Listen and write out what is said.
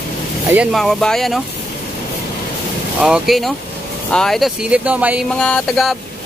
Ayan mga kababayan, no. Okay, no. Ito silip, no, may mga taga